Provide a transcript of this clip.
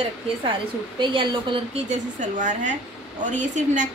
रखी है सारे सूट पे, येलो कलर की जैसी सलवार है और ये सिर्फ नेक।